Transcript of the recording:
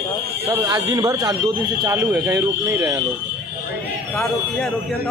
सब आज दिन भर चालू, 2 दिन से चालू है, कहीं रोक नहीं रहे हैं लोग। कहाँ रोकिए रोकिए।